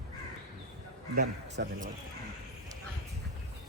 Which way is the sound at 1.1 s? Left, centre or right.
Right.